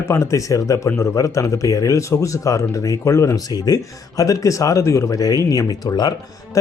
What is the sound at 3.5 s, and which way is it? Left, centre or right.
Speech, left.